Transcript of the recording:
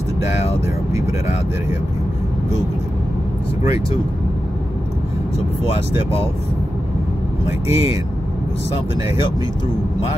To dial. There are people that are out there to help you. Google it. It's a great tool. So before I step off, I'm gonna end with something that helped me through my